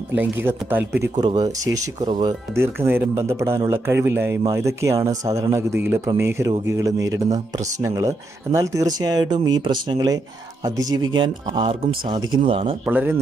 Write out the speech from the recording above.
ലൈംഗിക താല്പര്യക്കുറവ്, ശേഷിക്കുറവ്, ദീർഘനേരം ബന്ധപ്പെടാനുള്ള കഴിവില്ലായ്മ, ഇതൊക്കെയാണ് സാധാരണഗതിയിൽ പ്രമേഹ രോഗികൾ നേരിടുന്ന പ്രശ്നങ്ങൾ. എന്നാൽ തീർച്ചയായിട്ടും ഈ പ്രശ്നങ്ങളെ അതിജീവിക്കാൻ ആർക്കും സാധിക്കുന്നതാണ്. വളരെ.